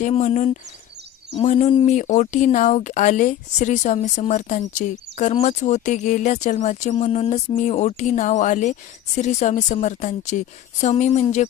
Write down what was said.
म्हणून म्हणून मी ओठी नाव आले श्री स्वामी समर्थांचे. कर्मच होते गेल्या जन्माचे, म्हणूनच मी ओठी नाव आले श्री स्वामी समर्थांचे. स्वामी म्हणजे.